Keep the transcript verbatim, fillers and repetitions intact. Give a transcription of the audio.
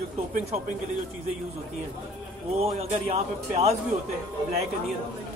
जो topping shopping के लिए जो चीज़ें यूज़ होती हैं, वो अगर यहाँ पे प्याज भी होते हैं, ब्लैक अनियन।